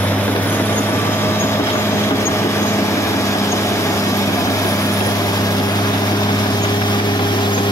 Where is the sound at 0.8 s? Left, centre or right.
Left.